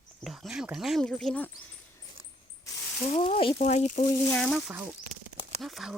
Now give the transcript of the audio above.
ดอกงามก็งามอยู่พี่น้อง โอ้ อีพ่ออีปู่อีย่ามาเฝ้า มาเฝ้า